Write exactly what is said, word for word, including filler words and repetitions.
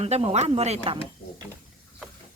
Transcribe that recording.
แต่เมื่อวานบ่ได้ตำ ปลูกอยู่